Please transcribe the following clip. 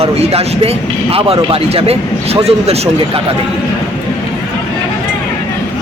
আবারও ঈদ আসবে, আবারও বাড়ি যাবে, স্বজনদের সঙ্গে কাটাবে।